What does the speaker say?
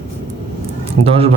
10।